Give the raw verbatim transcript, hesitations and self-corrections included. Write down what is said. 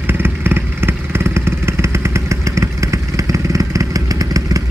(no speech)